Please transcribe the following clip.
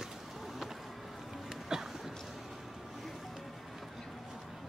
(no speech)